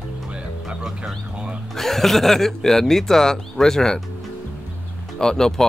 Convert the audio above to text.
Wait, I broke character. Hold on. Yeah, Nita, raise your hand. Oh, no, pause.